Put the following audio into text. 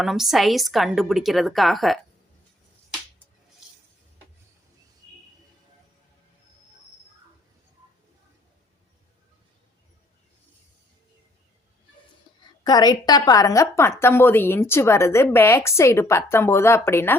Size கண்டுபிடிக்கிறதுக்காக. கரெக்டாக பாருங்கள், 19 inch வருது. பேக் சைடு 19 அப்படின்னா